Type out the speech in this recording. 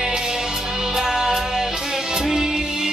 Life in peace.